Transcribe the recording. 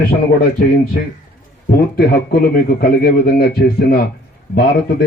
కూడా చేయించి పూర్తి హక్కులు మీకు కలిగే విధంగా చేసిన భారతదేశ.